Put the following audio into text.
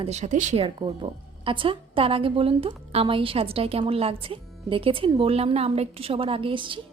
আপনাদের সাথে শেয়ার করব। আচ্ছা, তার আগে বলুন তো আমার এই সাজটাই কেমন লাগছে? দেখেছেন, বললাম না আমরা একটু সবার আগে এসেছি।